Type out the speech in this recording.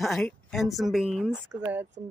Night and some beans, because I had some.